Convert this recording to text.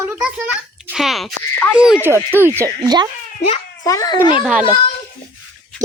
হলুদ আছে না? হ্যাঁ, তুই চোর, তুই চোর, যা। যা। তুমি ভালো।